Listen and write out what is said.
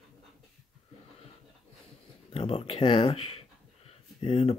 How about cash? And a